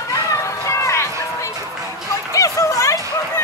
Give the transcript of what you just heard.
Get away from